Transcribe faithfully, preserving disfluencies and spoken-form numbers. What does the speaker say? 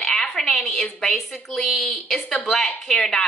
Afrinanny is basically, it's the black care dot.